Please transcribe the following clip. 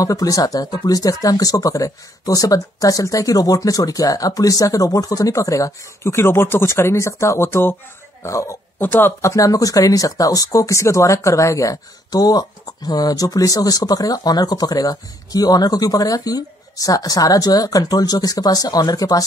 पे पुलिस आता है, तो पुलिस देखता है हम किसको पकड़े, तो उससे पता चलता है कि रोबोट ने चोरी किया है। अब पुलिस जाके रोबोट को तो नहीं पकड़ेगा, क्योंकि रोबोट तो कुछ कर ही नहीं सकता, वो तो अपने आप में कुछ कर ही नहीं सकता, उसको किसी के द्वारा करवाया गया है। तो जो पुलिस है वो किसको पकड़ेगा, ऑनर को पकड़ेगा। कि ऑनर को क्यों पकड़ेगा, कि सारा जो है कंट्रोल जो किसके पास है, ऑनर के पास।